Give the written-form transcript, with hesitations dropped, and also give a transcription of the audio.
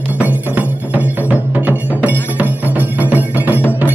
(no speech)